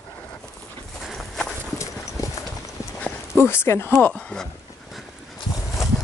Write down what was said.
Ooh, it's getting hot. Yeah.